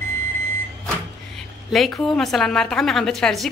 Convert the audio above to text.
ليكو مثلا مرت عمي عم بتفرجيك.